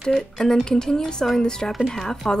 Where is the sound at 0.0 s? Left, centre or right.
Centre.